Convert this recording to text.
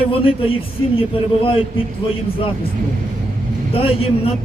Вони та їх сім'ї перебувають під Твоїм захистом. Дай їм.